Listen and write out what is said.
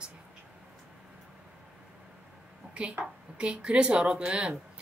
오케이? 오케이? 그래서 여러분,